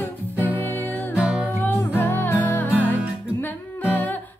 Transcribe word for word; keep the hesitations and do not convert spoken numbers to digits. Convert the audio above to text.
Feel alright. Remember.